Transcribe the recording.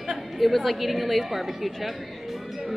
It was like eating a Lay's barbecue chip.